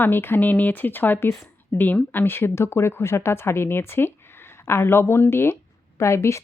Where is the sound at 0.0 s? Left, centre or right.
Left.